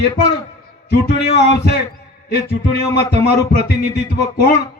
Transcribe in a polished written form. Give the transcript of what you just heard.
જે પણ ચૂંટણીઓ આવશે એ ચૂંટણીઓમાં તમારું પ્રતિનિધિત્વ કોણ?